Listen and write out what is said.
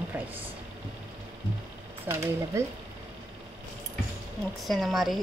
Price. So available. Next இந்த மாதிரி.